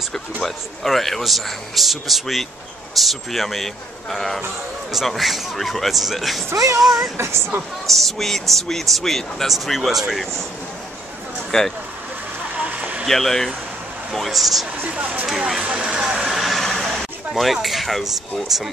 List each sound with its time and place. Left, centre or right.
0.4 s speech: centre
7.2 s speech: right
7.8 s speech: centre
11.5 s speech: centre
12.7 s a sound: right
13.0 s speech: centre
14.9 s speech: right
15.2 s speech: centre
15.6 s speech: right
16.3 s vehicle: centre
17.3 s speech: centre